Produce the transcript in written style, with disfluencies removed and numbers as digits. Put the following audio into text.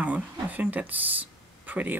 I think that's pretty.